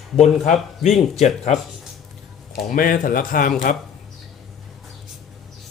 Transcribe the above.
บนครับวิ่ง 7 ครับ ของแม่สารคามครับ